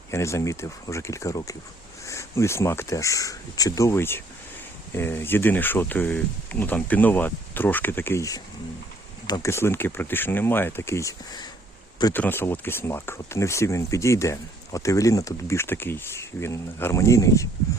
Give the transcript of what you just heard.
Я не замітив вже кілька років. Ну і смак теж чудовий. Єдине, що ну, там пінова трошки такий, там кислинки практично немає, такий приторно-солодкий смак. От не всім він підійде. От Евеліна тут більш такий, він гармонійний.